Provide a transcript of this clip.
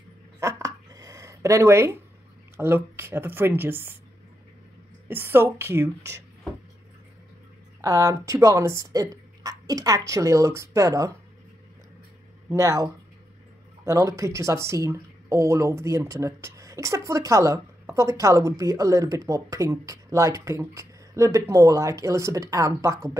But anyway, look at the fringes. It's so cute. To be honest, it actually looks better now than on the pictures I've seen all over the internet. Except for the colour. I thought the colour would be a little bit more pink, light pink. A little bit more like Elizabeth Ann Buckleberry.